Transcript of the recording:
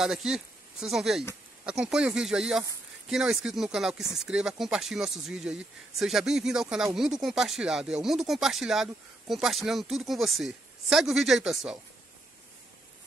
Aqui, vocês vão ver aí. Acompanhe o vídeo aí, ó. Quem não é inscrito no canal, que se inscreva, compartilhe nossos vídeos aí. Seja bem-vindo ao canal Mundo Compartilhado. É o Mundo Compartilhado, compartilhando tudo com você. Segue o vídeo aí, pessoal.